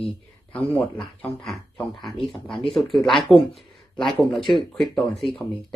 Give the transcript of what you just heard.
ทั้งหมดหลายช่องทาง ช่องทางที่สำคัญที่สุดคือไลน์กลุ่มไลน์กลุ่มเราชื่อ Cryptocurrency Community.